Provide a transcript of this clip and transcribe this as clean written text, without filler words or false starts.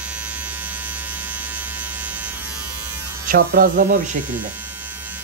Çaprazlama bir şekilde.